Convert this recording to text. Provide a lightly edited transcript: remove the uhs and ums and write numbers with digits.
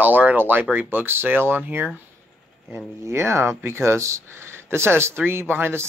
Dollar at a library book sale on here. And yeah, because this has three behind the